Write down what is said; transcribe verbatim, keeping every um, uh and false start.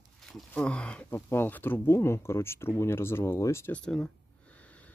Попал в трубу. Ну, короче, трубу не разорвало, естественно.